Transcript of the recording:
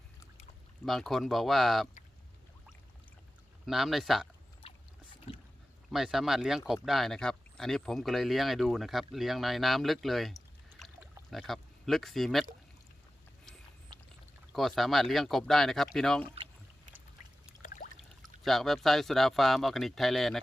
บางคนบอกว่า น้ำในสระ ไม่สามารถเลี้ยงกบได้นะครับ อันนี้ผมก็เลยเลี้ยงให้ดูนะครับ เลี้ยงในน้ำลึกเลย นะครับ ลึก 4 เมตร ก็สามารถเลี้ยงกบได้นะครับ พี่น้อง จากเว็บไซต์สุดาฟาร์มออร์แกนิกไทยแลนด์